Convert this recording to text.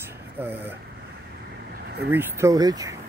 A Reese tow hitch.